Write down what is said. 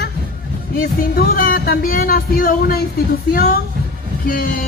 Y sin duda también ha sido una institución que